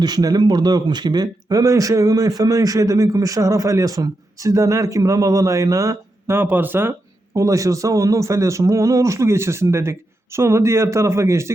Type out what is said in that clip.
Düşünelim, burada yokmuş gibi. Ve men femen şehide minkum şehra felyasum. Sizden her kim Ramazan ayına ne yaparsa, ulaşırsa onu felyasumu, onu oruçlu geçirsin dedik. Sonra diğer tarafa geçtik.